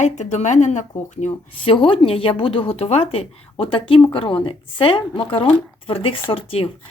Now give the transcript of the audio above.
До мене на кухню. Сьогодні я буду готувати отакі макарони. Це макарон твердих сортів.